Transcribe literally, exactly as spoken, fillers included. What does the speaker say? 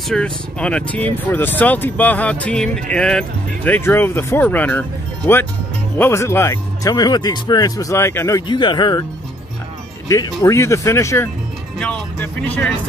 On a team for the Salty Baja team, and they drove the four runner. What what was it like? Tell me what the experience was like. I know you got hurt. Did, were you the finisher? No, the finisher is